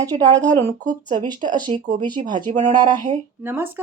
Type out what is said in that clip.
डाळ घालून खूप चविष्ट अशी कोबीची भाजी बनवणार आहे. नमस्कार.